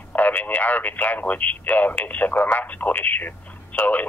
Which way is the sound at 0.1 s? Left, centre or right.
Left.